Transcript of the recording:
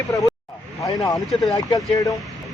ప్రభుత్వం ఆయన అనుచిత వ్యాఖ్యలు చేయడం.